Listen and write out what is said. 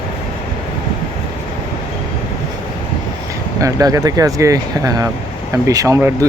ঢাকা থেকে আজকে এমভি সম্রাট 2।